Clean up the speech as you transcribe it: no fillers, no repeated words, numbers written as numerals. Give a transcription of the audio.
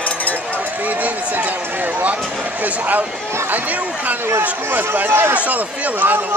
Here. Me and Dina said that when we were walking, because I knew kind of where the school was, but I never saw the field, and I